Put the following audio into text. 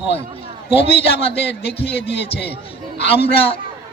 হয়। কোভিড আমাদের দেখিয়ে দিয়েছে আমরা।